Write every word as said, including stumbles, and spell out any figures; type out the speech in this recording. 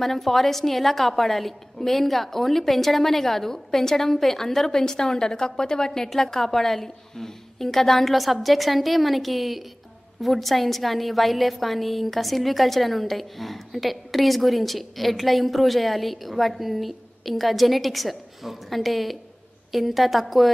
మనం ఫారెస్ట్ని ఎలా కాపాడాలి, మెయిన్గా ఓన్లీ పెంచడం అనే కాదు, పెంచడం అందరూ పెంచుతూ ఉంటారు, కాకపోతే వాటిని ఎట్లా కాపాడాలి. ఇంకా దాంట్లో సబ్జెక్ట్స్ అంటే మనకి వుడ్ సైన్స్ కానీ, వైల్డ్ లైఫ్ కానీ, ఇంకా సిల్వికల్చర్ అని ఉంటాయి. అంటే ట్రీస్ గురించి ఎట్లా ఇంప్రూవ్ చేయాలి వాటిని, ఇంకా జెనెటిక్స్ అంటే ఎంత తక్కువ.